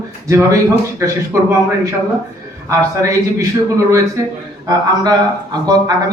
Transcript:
যেভাবেই হোক সেটা শেষ করবো আমরা ইনশাল্লাহ। আর স্যার, এই যে বিষয়গুলো রয়েছে, আমরা আগামী।